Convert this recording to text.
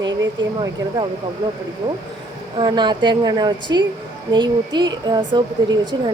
நெய்வேத்தியமாக வைக்கிறது அவருக்கு அவ்வளோ பிடிக்கும். நான் தேங்காய் எண்ணெய் வச்சு நெய் ஊற்றி சோப்பு திரி வச்சு நான்.